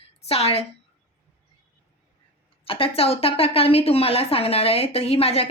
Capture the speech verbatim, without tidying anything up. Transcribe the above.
चाळ. आता चौथा प्रकार मी तुम्हाला सांगणार आहे. तर ही माझ्या.